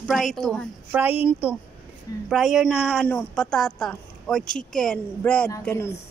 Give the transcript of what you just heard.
Fry to. Frying to. Fryer na ano, patata or chicken, bread, ganun.